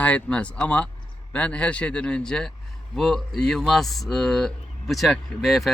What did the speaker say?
Etmez ama ben her şeyden önce bu Yılmaz Bıçak beyefendi.